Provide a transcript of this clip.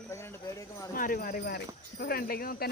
മാറി മാറി മാറി. ഇപ്പൊ ഫ്രണ്ടിലേക്ക് നോക്കാൻ.